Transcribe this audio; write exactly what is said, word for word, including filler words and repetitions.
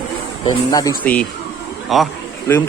เป็นหน้าบิ๊กซี อ๋อ ลืม